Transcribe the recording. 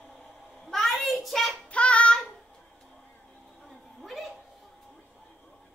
Body check time! Win it.